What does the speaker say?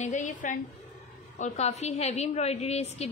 ये फ्रंट और काफ़ी हैवी एम्ब्रॉयडरी है इसकी।